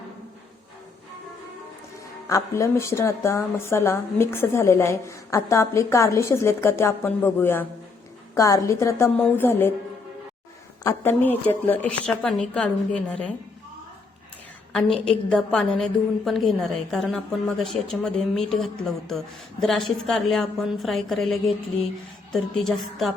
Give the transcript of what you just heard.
आपलं मिश्रण आता मसाला मिक्स झालेला आहे. आता आपले कारले शिजलेत का ते आपण बघूया. कारली तर आता मऊ झालेत. आता मी ह्याच्यातलं एक्स्ट्रा पाणी काढून घेणार आहे आणि एकदा पाण्याने धुवून पण घेणार आहे, कारण आपण मगाशी याच्यामध्ये मीठ घातलं होतं. जर अशीच कारले आपण फ्राय करायला घेतली तर ती जास्त.